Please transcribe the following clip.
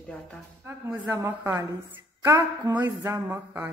Ребята, как мы замахались, как мы замахались.